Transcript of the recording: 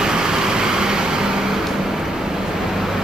(no speech)